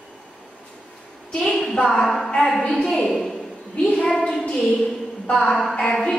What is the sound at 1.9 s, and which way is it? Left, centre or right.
A woman's voice, centre.